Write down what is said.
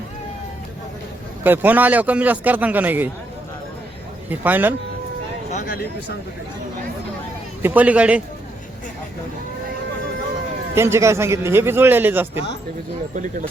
काही फोन आल्यावर कमी जास्त करता का नाही काही? हे फायनल. ते पलीकडे त्यांचे काय सांगितले? हे बी जुळलेलेच असतील. पलीकडे.